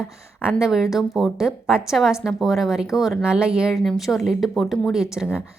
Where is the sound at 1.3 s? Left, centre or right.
Centre.